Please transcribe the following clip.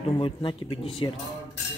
Думают, на тебе десерт.